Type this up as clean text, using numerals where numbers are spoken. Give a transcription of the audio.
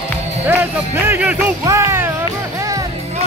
There's the biggest I ever had.